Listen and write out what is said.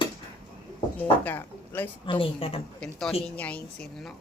หมูก็เลย อันนี้ก็ ต้มเป็นตอนใหญ่ๆจั่งซี้เนาะ